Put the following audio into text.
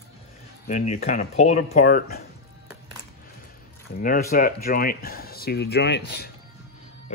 Then you kind of pull it apart, and there's that joint. See the joints?